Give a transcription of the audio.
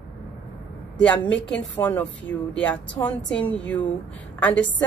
They are making fun of you, they are taunting you, and they